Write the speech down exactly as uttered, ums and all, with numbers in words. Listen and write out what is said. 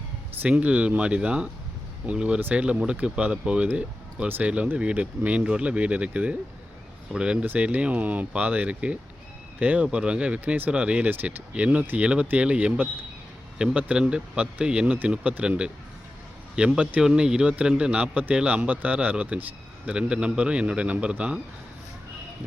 Single மாடி தான். உங்களுக்கு ஒரு சைடில் முடுக்கு பாதை போகுது, ஒரு சைடில் வந்து வீடு, மெயின் ரோட்டில் வீடு இருக்குது. அப்படி ரெண்டு சைட்லேயும் பாதை இருக்குது. தேவைப்படுறவங்க விக்னேஸ்வரா ரியல் எஸ்டேட் எண்ணூற்றி எழுபத்தி ஏழு எண்பத் எண்பத்தி ரெண்டு பத்து எண்ணூற்றி முப்பத்தி ரெண்டு, எண்பத்தி ஒன்று இருபத்தி ரெண்டு நாற்பத்தேழு ஐம்பத்தாறு அறுபத்தஞ்சி. இந்த ரெண்டு நம்பரும் என்னுடைய நம்பர் தான்.